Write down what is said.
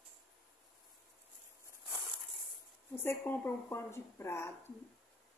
Você compra um pano de prato.